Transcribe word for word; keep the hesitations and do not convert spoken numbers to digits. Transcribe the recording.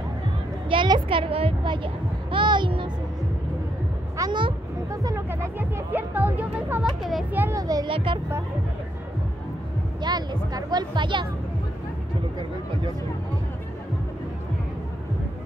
Ya les cargó el payaso. Ay, no sé. Ah, no, entonces lo que decía sí es cierto. Yo pensaba que decía lo de la carpa. Ya les cargó el payaso. Se lo cargó el payaso.